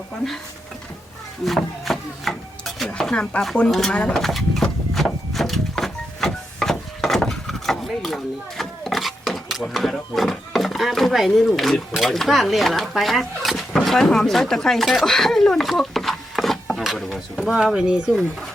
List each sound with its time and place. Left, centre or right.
1.5 s speech: centre
3.9 s speech: centre
4.2 s a sound: centre
17.5 s speech: centre